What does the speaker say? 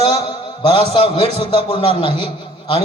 बराचसा वेळ सुद्धा पुरणार नाही. आणि.